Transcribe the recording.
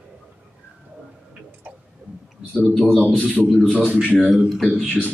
Vy jste do toho zápasu vstoupili docela slušně, 5-6.